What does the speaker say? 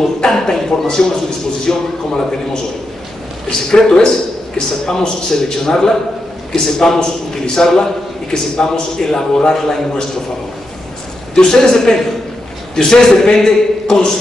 Tanta información a su disposición como la tenemos hoy. El secreto es que sepamos seleccionarla, que sepamos utilizarla y que sepamos elaborarla en nuestro favor. De ustedes depende. De ustedes depende.